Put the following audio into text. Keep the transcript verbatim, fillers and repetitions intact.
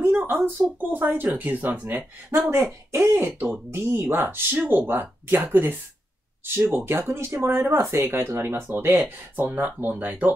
ミノ安息香酸エチルの記述なんですね。なので、A と D は主語が逆です。主語逆にしてもらえれば正解となりますので、そんな問題と。